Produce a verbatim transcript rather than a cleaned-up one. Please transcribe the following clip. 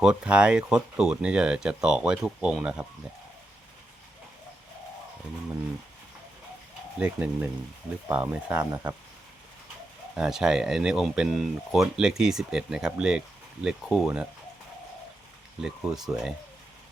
โคดท้ายโคดตูดนี่จะจะตอกไว้ทุกองค์นะครับเนี่ย อันนี้มัน เลขหนึ่งหนึ่งหรือเปล่าไม่ทราบนะครับ อ่าใช่ไอ้ในองค์เป็นโค้ดเลขที่สิบเอ็ดนะครับ เลขเลขคู่นะ เลขคู่สวย